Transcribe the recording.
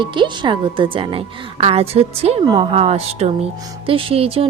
সবাইকে স্বাগত জানাই। আজ হচ্ছে মহা অষ্টমী, তো সেই জন্য।